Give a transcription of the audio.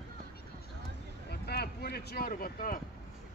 Потап, pune ciorul, Потап.